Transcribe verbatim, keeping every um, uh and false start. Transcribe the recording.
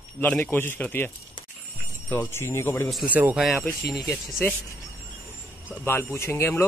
लड़ने की कोशिश करती है। तो अब चीनी को बड़ी मुश्किल से रोका है यहाँ पे। चीनी के अच्छे से बाल पूछेंगे हम लोग।